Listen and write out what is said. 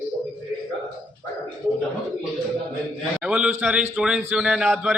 Revolutionary students union ఆధ్వర్యంలో.